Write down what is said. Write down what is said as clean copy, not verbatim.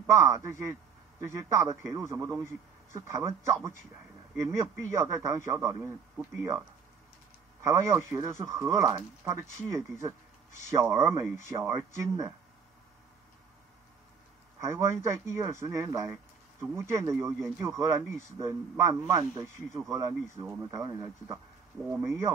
坝这些大的铁路什么东西是台湾造不起来的，也没有必要在台湾小岛里面不必要的。台湾要学的是荷兰，它的企业体是小而美、小而精的。台湾在一二十年来，逐渐的有研究荷兰历史的人，慢慢的叙述荷兰历史，我们台湾人才知道，我们要。